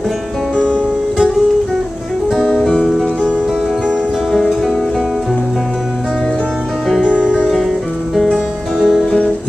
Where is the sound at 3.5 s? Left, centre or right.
Centre.